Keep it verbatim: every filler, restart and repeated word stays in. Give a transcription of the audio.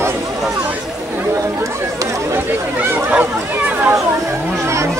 Može, može.